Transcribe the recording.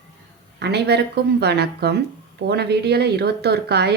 அனைவருக்கும் வணக்கம். போன வீடியோவில் 21 காய.